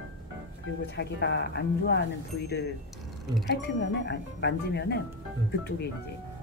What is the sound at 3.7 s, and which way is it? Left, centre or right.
Speech, left.